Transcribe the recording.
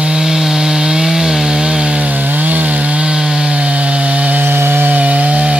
(no speech)